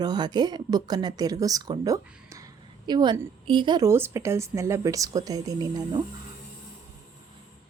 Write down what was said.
ಹಾಗೆ ಬುಕ್ಕನ್ನು ತಿರುಗಿಸ್ಕೊಂಡು ಈಗ ರೋಸ್ ಪೆಟಲ್ಸ್ನೆಲ್ಲ ಬಿಡಿಸ್ಕೋತಾ ಇದ್ದೀನಿ ನಾನು.